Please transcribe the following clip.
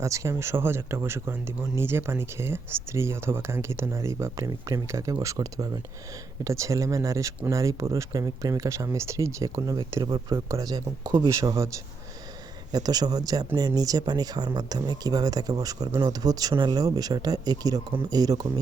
আজকে আমি সহজ একটা বশীকরণ দিব। নিজে পানি খেয়ে স্ত্রী অথবা কাঙ্ক্ষিত নারী বা প্রেমিক প্রেমিকাকে বশ করতে পারবেন। এটা ছেলে মেয়ে, নারী নারী পুরুষ, প্রেমিক প্রেমিকা, স্বামী স্ত্রী, যে কোনো ব্যক্তির উপর প্রয়োগ করা যায় এবং খুবই সহজ। এত সহজ যে আপনি নিজে পানি খাওয়ার মাধ্যমে কিভাবে তাকে বশ করবেন, অদ্ভুত শোনালেও বিষয়টা একই রকম, এইরকমই।